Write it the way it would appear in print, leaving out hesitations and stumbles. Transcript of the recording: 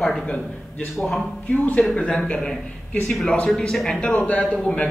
Particle जिसको हम Q से रिप्रेजेंट कर रहे हैं, किसी वेलोसिटी से एंटर होता है तो वो।